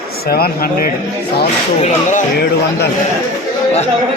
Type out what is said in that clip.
700, 700, 700.